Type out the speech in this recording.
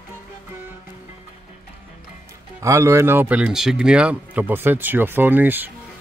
Άλλο ένα Opel Insignia, τοποθέτηση οθόνης.